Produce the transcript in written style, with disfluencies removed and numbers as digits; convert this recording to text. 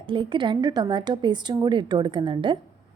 അതിലേക്ക് 2 ടൊമാറ്റോ പേസ്റ്റും കൂടി ഇട്ട് കൊടുക്കുന്നുണ്ട്.